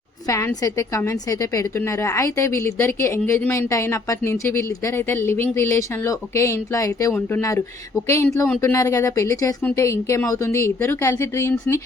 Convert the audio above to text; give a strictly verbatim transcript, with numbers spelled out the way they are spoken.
Fans అయితే comments అయితే పెడుతున్నారు. అయితే వీళ్ళిద్దరికి ఎంగేజ్మెంట్ అయినప్పటి నుంచి వీళ్ళిద్దరు అయితే లివింగ్ రిలేషన్లో ఒకే ఇంట్లో అయితే ఉంటున్నారు. ఒకే ఇంట్లో ఉంటున్నారు కదా, పెళ్లి చేసుకుంటే ఇంకేమవుతుంది, ఇద్దరు కలిసి డ్రీమ్స్ని.